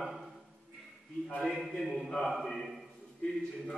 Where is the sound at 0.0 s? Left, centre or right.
Centre.